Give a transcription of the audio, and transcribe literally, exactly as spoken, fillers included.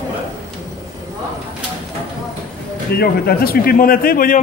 Pieniądze, a chcesz mi monety? Bo nie mam.